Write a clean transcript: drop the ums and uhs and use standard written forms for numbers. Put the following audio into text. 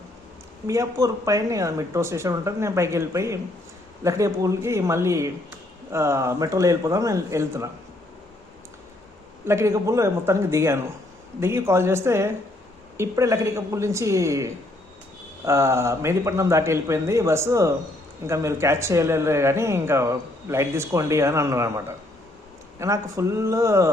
మియాపూర్ పైన metro station ఉంటుంది. నేను పైకి వెళ్ళిపోయి లక్డీపూల్కి మళ్ళీ మెట్రోలో వెళ్ళిపోదాం నేను వెళ్తున్నా. లక్డీకాపూల్లో మొత్తానికి దిగాను. దిగి కాల్ చేస్తే ఇప్పుడే లక్డీకాపూల్ నుంచి మెహదీపట్నం దాటి వెళ్ళిపోయింది బస్సు, ఇంకా మీరు క్యాచ్ చేయలేరు కానీ ఇంకా లైట్ తీసుకోండి అని అన్నారు అనమాట. నాకు ఫుల్.